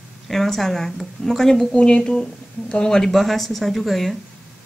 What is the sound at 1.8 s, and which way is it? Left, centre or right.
A woman's voice, centre.